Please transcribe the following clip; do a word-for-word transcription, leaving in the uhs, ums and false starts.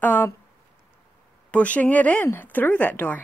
uh, pushing it in through that door.